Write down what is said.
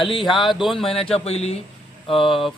हाली ह्या 2 म्हयन्याच्या पयलीं.